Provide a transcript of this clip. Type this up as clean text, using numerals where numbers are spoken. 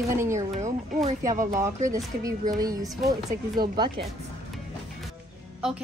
Even in your room, or if you have a locker, this could be really useful. It's like these little buckets.